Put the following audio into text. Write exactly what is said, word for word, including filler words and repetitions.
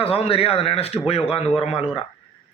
சௌந்தர்யா அதை நினச்சிட்டு போய் உட்காந்து ஓரமாக அழுகுறா.